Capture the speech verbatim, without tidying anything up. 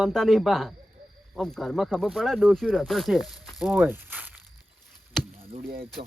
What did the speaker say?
માનતા નહીં બા. આમ ઘરમાં ખબર પડે ડોશી રતો છે. ઓય માનુડિયા એક તો.